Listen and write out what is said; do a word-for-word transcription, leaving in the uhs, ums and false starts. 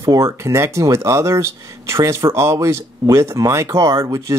For connecting with others, transfer always with my card, which is